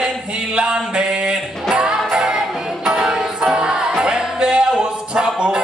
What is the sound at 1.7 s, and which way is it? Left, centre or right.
Music, centre.